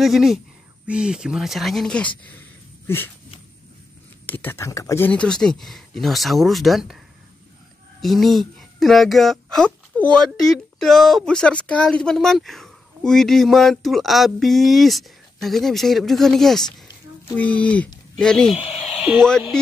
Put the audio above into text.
Lagi nih. Wih, gimana caranya nih guys? Wih, kita tangkap aja nih terus nih dinosaurus dan ini naga. Hap, wadidaw, besar sekali teman-teman. Widih, mantul abis. Naganya bisa hidup juga nih guys. Wih, lihat nih.